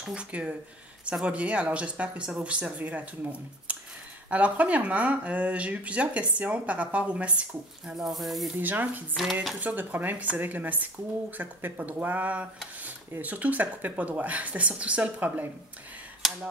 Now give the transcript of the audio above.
Trouve que ça va bien, alors j'espère que ça va vous servir à tout le monde. Alors, premièrement, j'ai eu plusieurs questions par rapport au massicot. Alors, il y a des gens qui disaient toutes sortes de problèmes qui avaient avec le massicot, que ça coupait pas droit, et surtout que ça coupait pas droit. C'était surtout ça le problème.